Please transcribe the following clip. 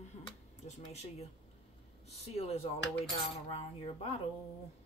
Just make sure your seal is all the way down around your bottle.